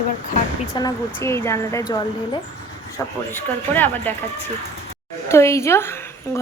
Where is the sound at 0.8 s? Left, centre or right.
Centre.